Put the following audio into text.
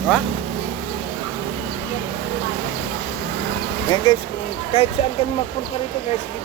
Ha? Ngayon guys, kung kahit saan kami magpunta rito guys,